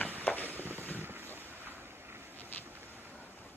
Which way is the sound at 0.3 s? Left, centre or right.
Left.